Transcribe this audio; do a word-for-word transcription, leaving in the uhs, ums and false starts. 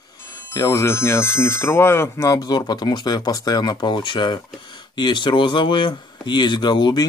Я уже их не, не вскрываю на обзор, потому что я их постоянно получаю. Есть розовые, есть голубенькие.